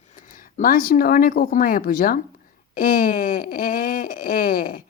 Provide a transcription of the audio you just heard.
Ben şimdi örnek okuma yapacağım. E, E, E.